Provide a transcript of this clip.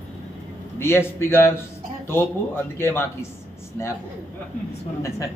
DSP గారు తోపు, అందుకే మాకు ఈ స్నాప్.